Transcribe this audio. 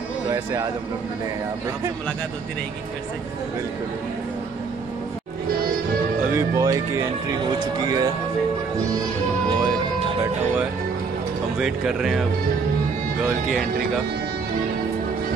तो ऐसे आज हम लोग मिले हैं यहाँ पे। आपसे मुलाकात होती रहेगी फिर से। बिल्कुल। अभी बॉय की एंट्री हो चुकी है, बॉय बैठा हुआ है, हम वेट कर रहे हैं अब गर्ल की एंट्री का।